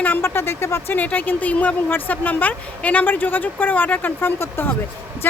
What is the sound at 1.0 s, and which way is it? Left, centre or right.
Speech, left.